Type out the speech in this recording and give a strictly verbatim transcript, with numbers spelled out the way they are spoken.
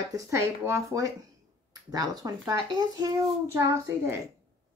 Wipe this table off with. dollar twenty-five. It's huge. Y'all see that?